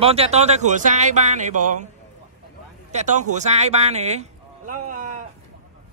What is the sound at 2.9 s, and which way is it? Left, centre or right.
A man's voice, right.